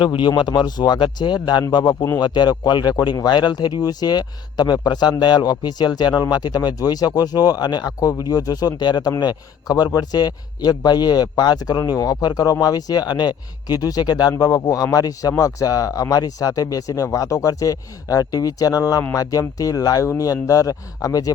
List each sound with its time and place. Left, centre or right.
0.0 s speech: left
0.3 s a man's voice: left